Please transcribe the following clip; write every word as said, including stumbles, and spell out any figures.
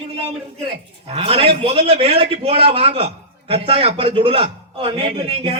சுடலாம்னு இருக்கிறேன். அடே முதல்ல வேலைக்கு போடா வாங்க, கச்சாயம் அப்புறம் சுடலாம். ஓ, நீங்க நீங்க.